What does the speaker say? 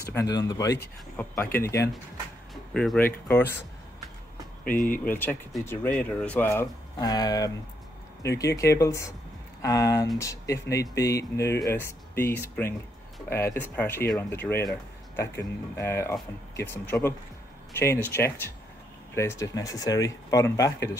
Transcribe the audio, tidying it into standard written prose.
Depending on the bike. Pop back in again. Rear brake, of course. We will check the derailleur as well. New gear cables, and if need be, new B spring. This part here on the derailleur, that can often give some trouble. Chain is checked, placed if necessary. Bottom back, it is.